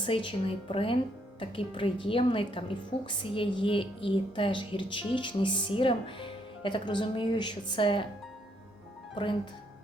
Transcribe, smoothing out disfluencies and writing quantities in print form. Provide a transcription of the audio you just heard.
Насичений принт, такий приємний, там і фуксія є, і теж гірчичний з сірим. Я так розумію, що це принт.